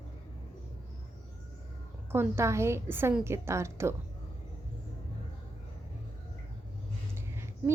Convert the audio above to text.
कोणता आहे? संकेतार्थ. मी.